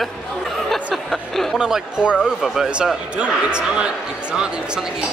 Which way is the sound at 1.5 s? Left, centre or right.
Centre.